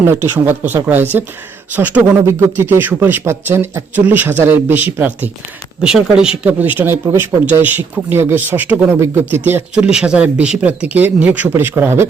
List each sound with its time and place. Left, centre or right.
0.0 s a man's voice: right
5.8 s speech: centre
6.6 s speech: right
9.7 s speech: centre; by 12.0 s right